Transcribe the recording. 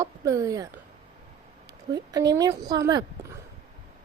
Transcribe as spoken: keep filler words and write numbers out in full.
เลยอ่ะ อุ๊ยอันนี้มีความแบบ